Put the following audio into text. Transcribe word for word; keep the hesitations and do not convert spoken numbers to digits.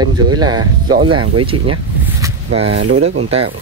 Ranh giới là rõ ràng với chị nhé. Và lô đất của chúng ta.